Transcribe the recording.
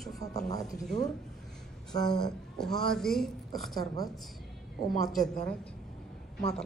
شوفها طلعت جذور، وهذه اختربت وما تجذرت، ما طلعت.